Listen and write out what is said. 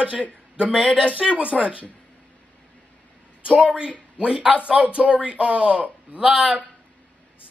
Hunching the man that she was hunching. Tory, when I saw Tory live.